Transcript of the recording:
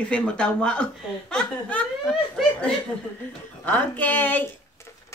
Fē mo tau maʻu. Okay.